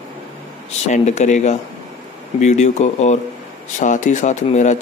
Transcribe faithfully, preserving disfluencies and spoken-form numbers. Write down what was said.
Send करेगा video को, और साथ ही साथ मेरा।